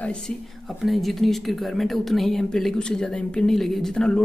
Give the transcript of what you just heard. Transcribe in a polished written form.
IC अपने जितनी उसकी रिक्वायरमेंट है उतना ही एम्पियर लगेगी, उससे ज़्यादा एम्पियर नहीं लगेगी। जितना लोड।